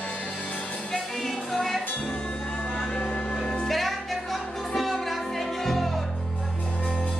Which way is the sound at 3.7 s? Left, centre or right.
Centre.